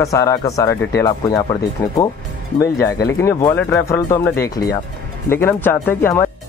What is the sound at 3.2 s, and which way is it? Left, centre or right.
Speech, centre.